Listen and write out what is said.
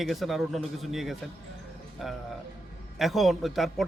গেছেন আর অন্যান্য কিছু নিয়ে গেছেন। এখন তারপর।